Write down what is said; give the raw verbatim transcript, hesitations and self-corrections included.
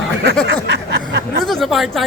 รู้สึกสบายใจ